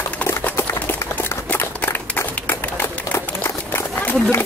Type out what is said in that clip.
Вот.